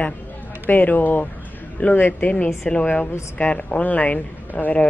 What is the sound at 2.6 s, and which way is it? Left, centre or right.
A woman's voice, left.